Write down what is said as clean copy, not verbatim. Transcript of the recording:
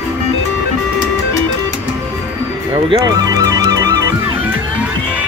There we go.